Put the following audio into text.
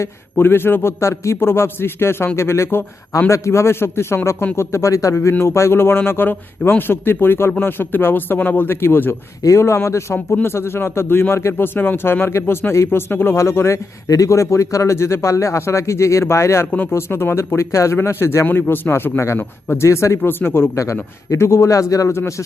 পরিবেশের ওপর তার কী প্রভাব সৃষ্টি হয় সংক্ষেপে লেখো। আমরা কিভাবে শক্তি সংরক্ষণ করতে পারি তার বিভিন্ন উপায়গুলো বর্ণনা করো এবং শক্তির পরিকল্পনা, শক্তির ব্যবস্থাপনা বলতে কী বোঝো। এই হলো আমাদের সম্পূর্ণ সাজেশন, অর্থাৎ 2 মার্কের প্রশ্ন এবং 6 মার্কের প্রশ্ন। এই প্রশ্নগুলো ভালো করে রেডি করে পরীক্ষার হলে যেতে পারলে আশা রাখি যে এর বাইরে আর কোনো প্রশ্ন তোমাদের পরীক্ষায় আসবে না, সে যেমনই প্রশ্ন আসুক না কেন বা যে স্যারই প্রশ্ন করুক না কেন। এটুকু বলে আজকের আলোচনা শেষ।